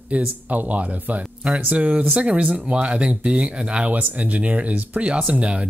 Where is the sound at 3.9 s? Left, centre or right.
Right.